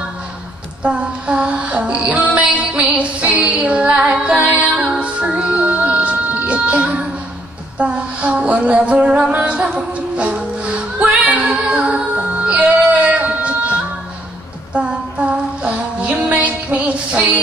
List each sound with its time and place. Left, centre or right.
0.8 s music: centre
7.8 s a sound: right
9.5 s music: centre
14.7 s female singing: centre
16.8 s music: right